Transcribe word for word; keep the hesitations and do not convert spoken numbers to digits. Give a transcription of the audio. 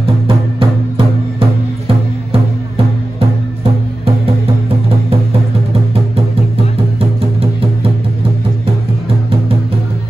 (no speech)